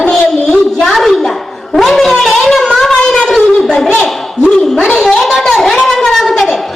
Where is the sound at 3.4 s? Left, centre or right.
Centre.